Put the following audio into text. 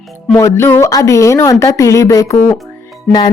ಮೊದಲು ಅದೇನು ಅಂತ ತಿಳಿಬೇಕು.